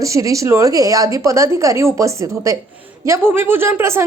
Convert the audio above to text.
शिरीष लोळगे आदी पदाधिकारी उपस्थित होते. या भूमिपूजन प्रसंगी.